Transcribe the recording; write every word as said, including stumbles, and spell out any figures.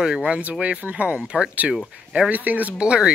Runs away from home, part two. Everything is blurry.